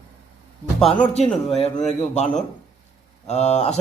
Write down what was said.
বানর চিনেন ভাই আপনারা কেউ? বানর? আশা।